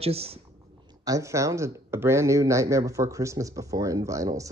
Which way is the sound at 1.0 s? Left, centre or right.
Centre.